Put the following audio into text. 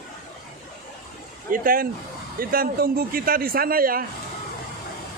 Iten, Iten tunggu kita di sana ya.